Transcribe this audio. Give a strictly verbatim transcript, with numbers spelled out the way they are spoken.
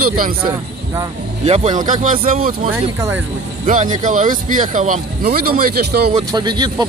Танцы? Да, да. Я понял. Как вас зовут? Можете... Меня Николай зовут. Да, Николай, успеха вам. Но вы думаете, что вот победит.